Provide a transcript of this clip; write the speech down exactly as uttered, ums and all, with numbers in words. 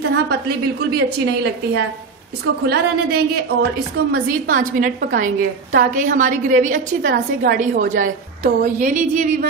तरह पतली बिल्कुल भी अच्छी नहीं लगती है। इसको खुला रहने देंगे और इसको मज़ीद पाँच मिनट पकाएंगे ताकि हमारी ग्रेवी अच्छी तरह से गाढ़ी हो जाए। तो ये लीजिए वीवर।